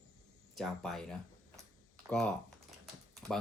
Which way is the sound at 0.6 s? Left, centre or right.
Centre.